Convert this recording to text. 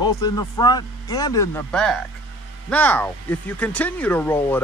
Both in the front and in the back. Now, if you continue to roll it